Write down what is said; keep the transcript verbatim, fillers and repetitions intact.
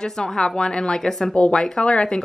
Just don't have one in like a simple white color. I think